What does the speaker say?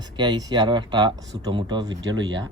আজকে আইছি আরও একটা ছোটো মোটো ভিডিও লইয়া।